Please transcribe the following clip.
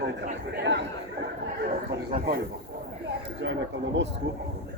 Chyba, że z Antonią. Widziałem, jak tam na mostku.